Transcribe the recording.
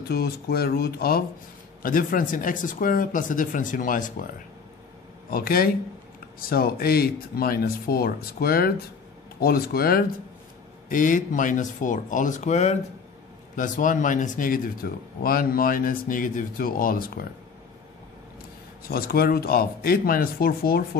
To square root of a difference in x squared plus a difference in y squared. Okay, so 8 minus 4 squared, all squared, 8 minus 4 all squared, plus 1 minus negative 2, 1 minus negative 2 all squared. So square root of 8 minus 4, 4, 4.